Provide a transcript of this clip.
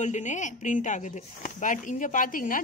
வேர்ல்டுன்னு print ஆகுது. But இங்கே பார்த்தீங்கன்னா